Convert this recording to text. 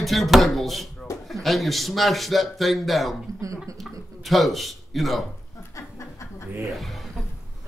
Two Pringles, and you smash that thing down. Toast, you know. Yeah.